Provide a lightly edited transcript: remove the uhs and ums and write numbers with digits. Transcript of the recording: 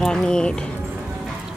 I need.